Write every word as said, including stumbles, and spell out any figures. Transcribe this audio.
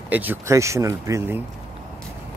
Educational building.